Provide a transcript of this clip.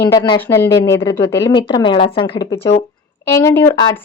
ഇന്റർനാഷണലിന്റെ നേതൃത്വത്തിൽ മിത്രമേള സംഘടിപ്പിച്ചു. ഏങ്ങണ്ടിയൂർ ആർട്സ്.